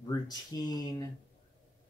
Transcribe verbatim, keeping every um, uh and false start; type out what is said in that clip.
routine.